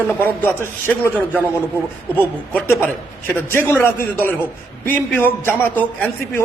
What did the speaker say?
বরাদ্দ আছে সেগুলো যেন জনগণ উপভোগ করতে পারে, সেটা যে কোনো রাজনৈতিক দলের হোক, বিএনপি হোক, জামাত হোক, এনসিপি।